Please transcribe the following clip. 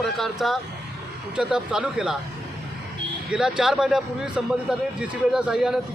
प्रकारचा उच्चदाब चालू केला. गेल्या 4 महिन्यापूर्वी संबंधितांनी JCBच्या साह्याने.